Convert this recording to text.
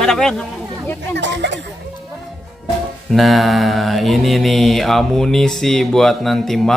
Nah, ini nih amunisi buat nanti.